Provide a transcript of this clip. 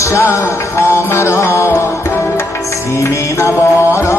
شب مرا سیمین باران.